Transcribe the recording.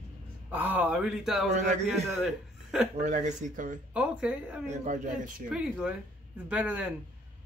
Oh, I really thought it was gonna be another. Or Legacy coming. Okay, I mean, it's pretty good. It's better than.